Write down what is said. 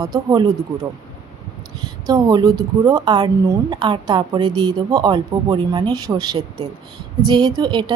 মতো হলুদ গুঁড়ো। তো হলুদ গুঁড়ো আর নুন, আর তারপরে দিয়ে দেবো অল্প পরিমাণে সর্ষের তেল। যেহেতু এটা